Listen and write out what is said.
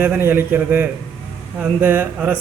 வேதனை அளிக்கிறது. அந்த அரசு.